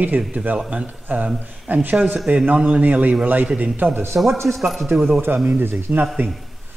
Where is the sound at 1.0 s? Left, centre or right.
Right.